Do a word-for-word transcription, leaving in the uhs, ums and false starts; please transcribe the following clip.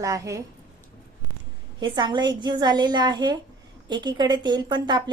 आहे. हे चांगलं एकजीव झालेलं आहे. एकीकडे तेल पण तापले.